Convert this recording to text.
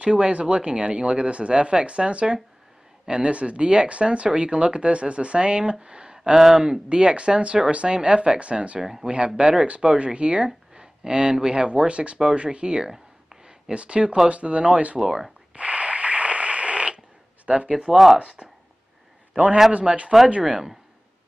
Two ways of looking at it. You can look at this as FX sensor, and this is DX sensor, or you can look at this as the same DX sensor or same FX sensor. We have better exposure here, and we have worse exposure here. It's too close to the noise floor. Stuff gets lost. Don't have as much fudge room.